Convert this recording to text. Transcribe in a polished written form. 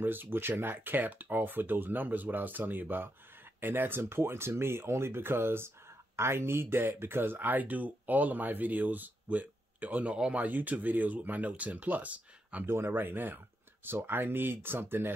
Which are not capped off with those numbers, what I was telling you about. And that's important to me only because I need that, because I do all of my videos with, oh no, all my YouTube videos with my Note 10 Plus. I'm doing it right now. So I need something that